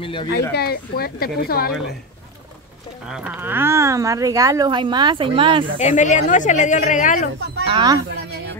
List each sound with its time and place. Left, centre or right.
0.0 s a woman's voice: centre
0.5 s speech: left
3.1 s speech: centre; by 5.7 s right
5.8 s a woman's voice: left
7.6 s speech: centre